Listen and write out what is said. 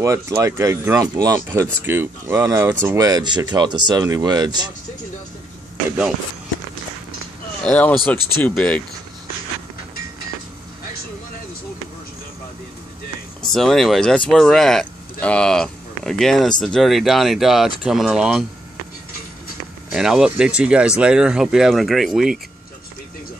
What, like a grump lump hood scoop. Well, no, it's a wedge. I call it the 70 wedge. It don't. It almost looks too big. So anyways, that's where we're at. Again, it's the Dirty Donny Dodge coming along. And I'll update you guys later. Hope you're having a great week.